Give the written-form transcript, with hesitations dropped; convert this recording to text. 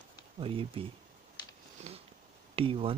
और ये B, T1।